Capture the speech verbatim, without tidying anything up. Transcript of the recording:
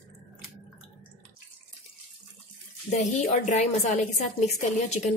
दही और ड्राई मसाले के साथ मिक्स कर लिया चिकन।